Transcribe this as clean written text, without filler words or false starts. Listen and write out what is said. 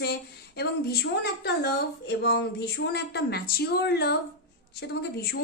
এবং ভীষণ একটা লাভ এবং ভীষণ একটা ম্যাচিওর লাভ, সে তোমাকে ভীষণ।